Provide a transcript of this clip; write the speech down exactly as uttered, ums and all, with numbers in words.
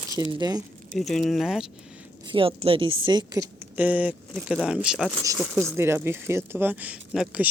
Şekilde ürünler. Fiyatları ise kırk, e, ne kadarmış? altmış dokuz lira bir fiyatı var. Nakış.